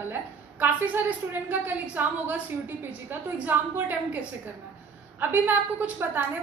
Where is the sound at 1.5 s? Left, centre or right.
Right.